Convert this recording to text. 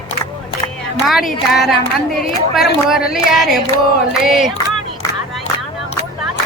માડી તારા મંદિર પર મોરલિયા રે બોલે. માડી તારા યાણા.